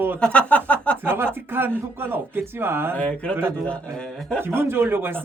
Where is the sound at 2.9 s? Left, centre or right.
Left.